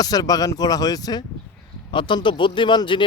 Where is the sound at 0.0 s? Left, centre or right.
Left.